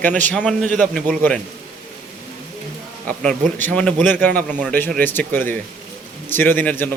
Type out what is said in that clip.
এখানে সামান্য যদি আপনি ভুল করেন, আপনার ভুল, সামান্য ভুলের কারণে আপনার মনিটাইজেশন রেস্ট্রিক্ট করে দিবে, চিরদিনের জন্য।